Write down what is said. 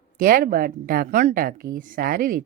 ત્યારબાદ ઢાંકણ ઢાંકી સારી રીતે.